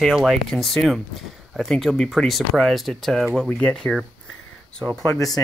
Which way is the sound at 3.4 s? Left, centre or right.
Centre.